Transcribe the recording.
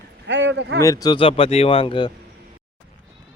मिरचू, चपाती, वांग.